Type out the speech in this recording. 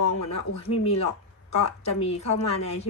องเหมือนว่าโอ้ยไม่มีหรอกก็จะมีเข้ามาในชี